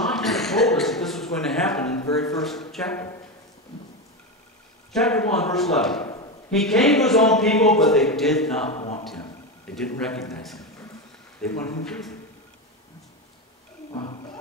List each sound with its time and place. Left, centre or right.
0.0 s a sound: centre
2.3 s speech: centre
4.9 s speech: centre
8.7 s a sound: left
9.8 s speech: centre
11.8 s speech: centre
13.9 s roaring cats: centre